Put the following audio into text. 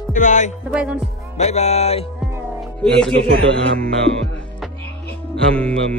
By by by. आजको photo आम्मा आम्मा।